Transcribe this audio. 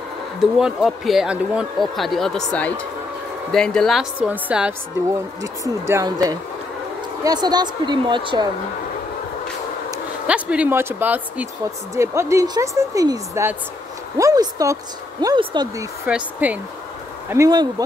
The one up here and the one up at the other side. Then the last one serves the two down there. Yeah, so that's pretty much about it for today. But the interesting thing is that when we stocked the first pen, I mean when we bought